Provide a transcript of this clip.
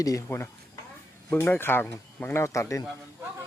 ดีพุ่นนะ เบิ่งได้ข้างมักนาวตัดเด่น